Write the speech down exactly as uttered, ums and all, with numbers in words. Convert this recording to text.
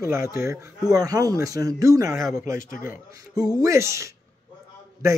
Out there who are homeless and do not have a place to go, who wish they